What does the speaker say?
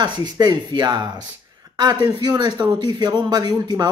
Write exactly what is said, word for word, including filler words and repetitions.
Asistencias. Atención a esta noticia bomba de última.